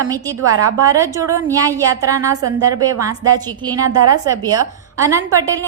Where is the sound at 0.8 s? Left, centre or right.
Centre.